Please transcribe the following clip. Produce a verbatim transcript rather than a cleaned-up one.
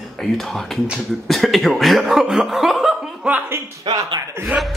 Are you talking to the— Ew. Oh my god.